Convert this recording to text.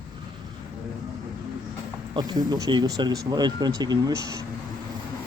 Akü şeyi göstergesi var. El freni çekilmiş.